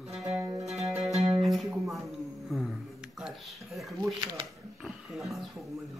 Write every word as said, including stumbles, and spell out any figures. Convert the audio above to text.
حيت كيكون ما مقادش هذاك المش كينقص فوق منه.